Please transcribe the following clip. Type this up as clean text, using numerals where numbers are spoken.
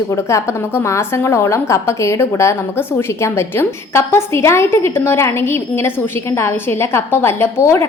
കൊടുക്കുക. അപ്പോൾ നമുക്ക് മാസങ്ങളോളം കപ്പ കേടുകൂടാതെ നമുക്ക് സൂക്ഷിക്കാൻ പറ്റും. കപ്പ സ്ഥിരമായിട്ട് കിട്ടുന്നവരാണെങ്കിൽ ഇങ്ങനെ സൂക്ഷിക്കേണ്ട ആവശ്യമില്ല. കപ്പ വല്ലപ്പോഴൊക്കെ.